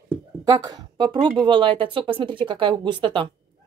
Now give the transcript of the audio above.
Как попробовала этот сок, посмотрите, какая густота.